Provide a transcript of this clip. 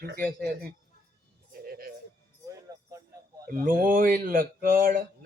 શું કે છે એને? લોહી લકડ.